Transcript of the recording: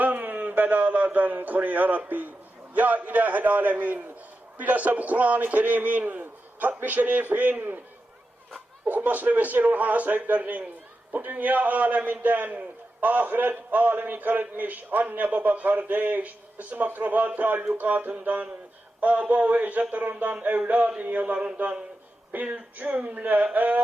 Belalardan koru ya Rabbi. Ya İlahel Alemin. Bilhassa bu Kur'an-ı Kerim'in, Hatmi Şerif'in okumasını vesile olan hane sahiplerinin bu dünya aleminden ahiret alemi etmiş anne baba kardeş, hısım akraba taallukatından, aba ve ecdatlarından, evlad dünyalarından bir cümle.